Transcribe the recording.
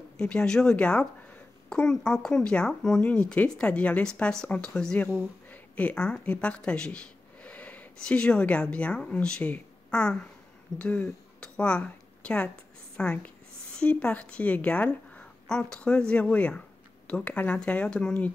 Eh bien, je regarde en combien mon unité, c'est-à-dire l'espace entre 0 et 1, est partagé. Si je regarde bien, j'ai 1, 2, 3, 4, 5, 6 parties égales entre 0 et 1, donc à l'intérieur de mon unité.